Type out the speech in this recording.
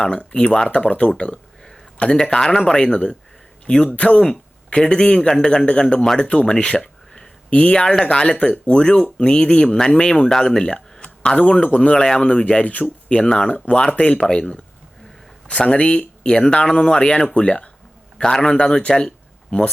ആണ് ഈ വാർത്ത പുറത്തുവിട്ടത്. അതിന്റെ കാരണം പറയുന്നത്, യുദ്ധവും കെടുതിയും കണ്ട് കണ്ട് കണ്ട് മടുത്തു മനുഷ്യർ. ഇയാളുടെ കാലത്ത് ഒരു നീതിയും നന്മയും ഉണ്ടാകുന്നില്ല, അതുകൊണ്ട് കൊന്നുകളയാമെന്ന് വിചാരിച്ചു എന്നാണ് വാർത്തയിൽ പറയുന്നത്. സംഗതി എന്താണെന്നൊന്നും അറിയാനൊക്കില്ല. കാരണം എന്താണെന്ന് വെച്ചാൽ.